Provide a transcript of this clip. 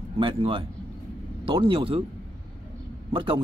Mệt người, tốn nhiều thứ, mất công.